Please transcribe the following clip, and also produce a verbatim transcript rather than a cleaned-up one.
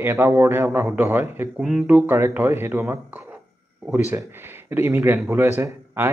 এটা ৱৰ্ডহে আপোনাৰ শুদ্ধ হয়, সেই কোনটো কাৰেক্ট হয় সেইটো আমাক সুধিছে। এইটো ইমিগ্ৰেণ্ট ভুল হৈ আছে। আই।